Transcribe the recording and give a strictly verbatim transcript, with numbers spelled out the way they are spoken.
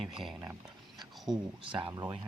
แพงนะครับ คู่ สามร้อย